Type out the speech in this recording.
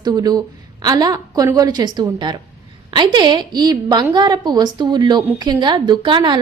వస్తువులు అలా కొనుగోలు చేస్తూ ఉంటారు. అయితే ఈ బంగారపు వస్తువుల్లో ముఖ్యంగా దుకాణాల